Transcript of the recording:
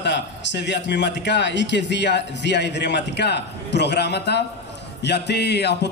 Σε διατμηματικά ή και διαιδρυματικά προγράμματα, γιατί από